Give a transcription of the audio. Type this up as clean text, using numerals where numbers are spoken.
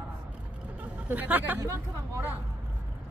그러니까 내가 이만큼 한 거랑.